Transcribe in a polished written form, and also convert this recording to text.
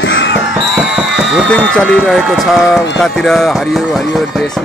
Voting चलिरहेको छ। उतातिर हरियो हरियो ड्रेस।